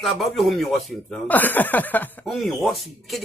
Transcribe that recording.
Trabalho, vi o home office entrando. Home office? Que